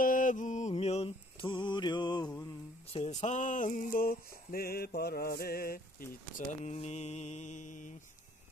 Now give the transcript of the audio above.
잡으면 두려운 세상도 내 발 아래 있잖니.